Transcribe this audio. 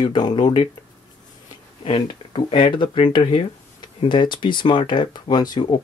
You download it, and to add the printer here in the HP Smart app, once you